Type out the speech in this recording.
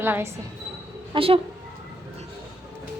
লাগাইছে, আসো।